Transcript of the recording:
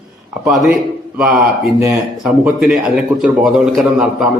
അപ്പോൾ അത് പിന്നെ സമൂഹത്തിന് അതിനെക്കുറിച്ചൊരു ബോധവൽക്കരണം നടത്താമെന്ന്.